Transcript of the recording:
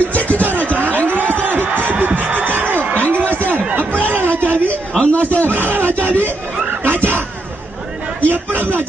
పిచ్చెక్కించావు Raja. Thank you master. పిచ్చెక్కించాను. Thank you master. అప్పుడాల రాజావి. అవును master. అప్పుడాల రాజావి. రాజా, ఎప్పుడు రాజా?